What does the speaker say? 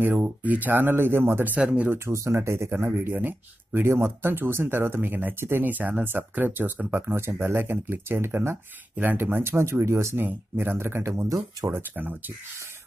మీరు ఈ ఛానల్లో ఇదే మొదటిసారి మీరు చూస్తున్నట్టయితే కన్నా వీడియో మొత్తం చూసిన తర్వాత మీకు నచ్చితే ఈ ఛానల్ సబ్స్క్రైబ్ చేసుకుని పక్కన వచ్చిన bell icon click చేయండి కన్నా. ఇలాంటి మంచి మంచి వీడియోస్ని మీరు అందరికంటే ముందు చూడొచ్చు కన్నా వచ్చి.